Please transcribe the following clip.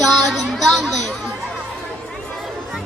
Yarından da yakın.